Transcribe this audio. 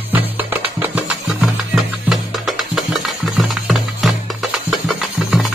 (no speech)